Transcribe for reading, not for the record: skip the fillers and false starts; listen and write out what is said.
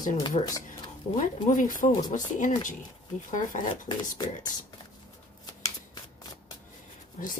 In reverse. What, moving forward, what's the energy? Can you clarify that, please, spirits? What is